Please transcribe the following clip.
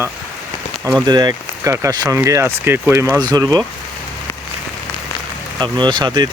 আমাদের এক কাকার সঙ্গে আজকে কই মাছ ধরবো, আপনারা সাথেই।